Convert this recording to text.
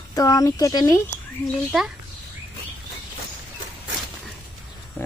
তো আমি কেটে নিই মিডিলটা।